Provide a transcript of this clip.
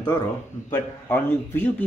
Toro, but only few people.